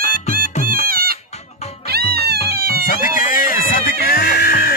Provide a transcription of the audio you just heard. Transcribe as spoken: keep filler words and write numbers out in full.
सदके सदके।